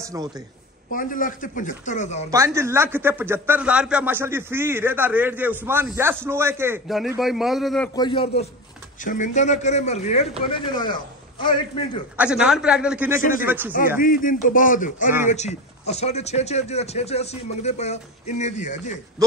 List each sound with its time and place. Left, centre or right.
0.0 s a woman's voice: centre
0.9 s speech: left
2.3 s speech: centre
7.9 s speech: centre
12.2 s a man's voice: centre
13.2 s a man's voice: left
13.5 s speech: centre
14.0 s a man's voice: left